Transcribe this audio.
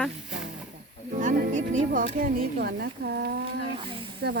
จ้าจ้างั้นคลิปนี้พอแค่นี้ก่อนนะคะ สวัส